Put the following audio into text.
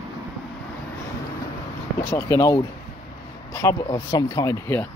Looks like an old pub of some kind here.